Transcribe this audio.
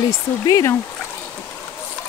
Eles subiram.